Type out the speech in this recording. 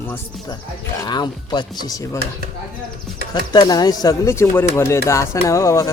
मस्त काम 25 बघा, खतरनाक. आणि सगळी चिंबोरी भरली होती, असं नाही हो बाबा.